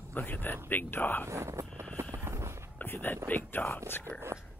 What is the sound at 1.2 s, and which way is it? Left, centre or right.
Vehicle, right.